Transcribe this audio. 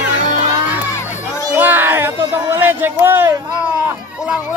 Wah, atuh tong lecek woi. Ah, ulang.